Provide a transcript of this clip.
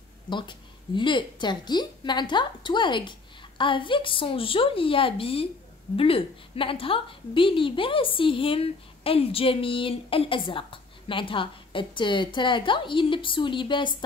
Donc le Targui معناتها توارق. Avec son joli habit bleu معناتها بلباسهم الجميل الأزرق، معناتها التراقة يلبسوا لباس.